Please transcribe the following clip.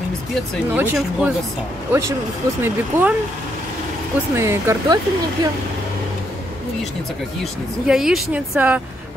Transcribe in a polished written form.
Специями и очень много сала. Очень вкусный бекон, вкусные картофельники. Ну, яичница как яичница. Яичница.